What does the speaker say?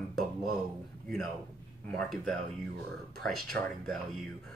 Below, you know, market value or price charting value.